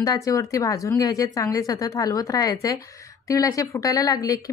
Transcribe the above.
आचेवरती भाजून घ्यायचे, चांगले सतत हलवत राहायचे. तीळ असे फुटायला लागले की.